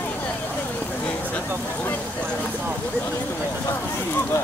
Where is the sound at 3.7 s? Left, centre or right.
Left.